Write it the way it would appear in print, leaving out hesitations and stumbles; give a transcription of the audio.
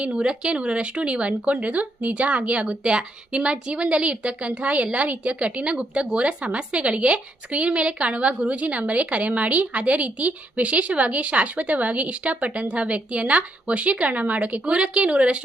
100ಕ್ಕೆ 100ರಷ್ಟು ನೀವು ಅಂದ್ಕೊಂಡಿರೋದು ನಿಜ ಆಗೇ ಆಗುತ್ತೆ. ನಿಮ್ಮ ಜೀವನದಲ್ಲಿ ಇರ್ತಕ್ಕಂತಹ ಎಲ್ಲ ರೀತಿಯ ಕಠಿಣ ಗುಪ್ತ ಘೋರ ಸಮಸ್ಯೆಗಳಿಗೆ ಸ್ಕ್ರೀನ್ ಮೇಲೆ ಕಾಣುವ ಗುರೂಜಿ ನಂಬರ್ಗೆ ಕರೆ ಮಾಡಿ. ಅದೇ ರೀತಿ ವಿಶೇಷವಾಗಿ ಶಾಶ್ವತವಾಗಿ ಇಷ್ಟಪಟ್ಟಂತಹ ವ್ಯಕ್ತಿಯನ್ನ ವಶೀಕರಣ ಮಾಡೋಕೆ 100ಕ್ಕೆ 100ರಷ್ಟು.